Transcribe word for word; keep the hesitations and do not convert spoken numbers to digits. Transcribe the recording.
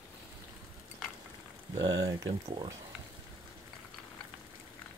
Back and forth.